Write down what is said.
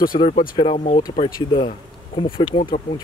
O torcedor pode esperar uma outra partida como foi contra a Ponte.